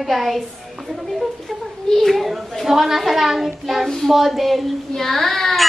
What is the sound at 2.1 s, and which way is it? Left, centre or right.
Music, centre.